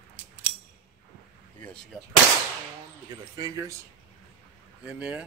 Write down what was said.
Yeah, she got perfect form. Look at her fingers in there.